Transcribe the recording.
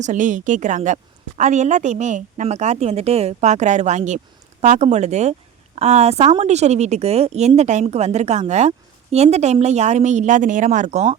சொல்லி கேட்குறாங்க. அது எல்லாத்தையுமே நம்ம கார்த்தி வந்துட்டு பார்க்குறாரு. வாங்கி பார்க்கும் பொழுது சாமுண்டீஸ்வரி வீட்டுக்கு எந்த டைமுக்கு வந்திருக்காங்க, எந்த டைமில் யாருமே இல்லாத நேரமாக இருக்கும்.